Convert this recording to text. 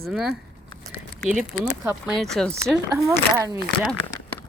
Gelip bunu kapmaya çalışır ama vermeyeceğim.